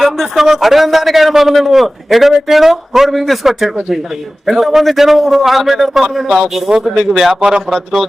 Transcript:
అడగని దానికైనా మమ్మల్ని నువ్వు ఎగబెట్టాడు, రోడ్డు మీద తీసుకొచ్చాడు. ఎంతమంది జనం ఆగమైనారు మమ్మల్ని. ఒక రోజు మీకు వ్యాపారం ప్రతిరోజు.